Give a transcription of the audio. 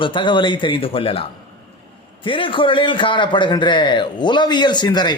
தகவலை தெரிந்து கொள்ளலாம். திருக்குறளில் காணப்படுகின்ற உளவியல் சிந்தனை.